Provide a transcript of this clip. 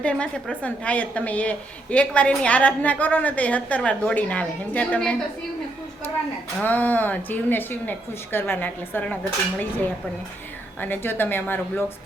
માથે પ્રસન્ન થાય જ. તમે એ એકવાર એની આરાધના કરો ને તો એ 17 વાર દોડીને આવે, સમજ્યા તમે? તો શિવને ખુશ કરવાના જ. હા, જીવને શિવને ખુશ કરવાના, એટલે શરણાગતિ મળી જાય આપણને. અને જો તમે અમારો બ્લોગ્સ.